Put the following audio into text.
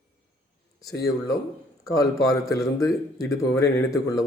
செய்ய உள்ளோம். கால் பாதத்திலிருந்து இடுப்பு வரை நினைத்து கொள்ளவும்.